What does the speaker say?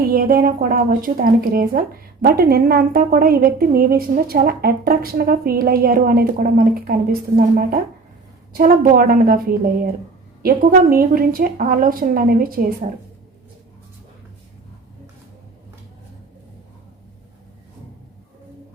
ఏదైనా కూడా అవ్వచ్చు దానికి రీజన్. బట్ నిన్న అంతా కూడా ఈ వ్యక్తి మీ విషయంలో చాలా అట్రాక్షన్గా ఫీల్ అయ్యారు అనేది కూడా మనకి కనిపిస్తుంది అనమాట. చాలా బోర్డన్గా ఫీల్ అయ్యారు. ఎక్కువగా మీ గురించే ఆలోచనలు అనేవి చేశారు.